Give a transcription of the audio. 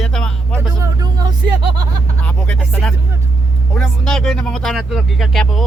Tama. Dungaw-dungaw siya. Abo kay tanan. Una una ko na mangutana to gikan kaya po.